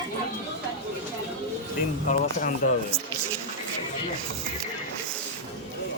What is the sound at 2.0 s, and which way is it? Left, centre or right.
Speech, left.